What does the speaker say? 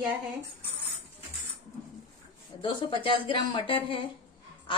है, 250 ग्राम मटर है।